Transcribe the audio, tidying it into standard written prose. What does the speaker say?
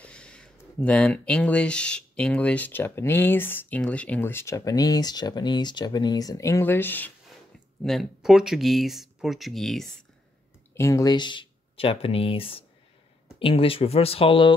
Then English, English, Japanese, English, English, Japanese, Japanese, Japanese, and English. Then Portuguese, Portuguese, English, Japanese, English reverse holo.